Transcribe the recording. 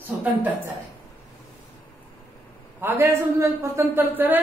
स्वतंत्र चर। आ गया समझ में? स्वतंत्र चर।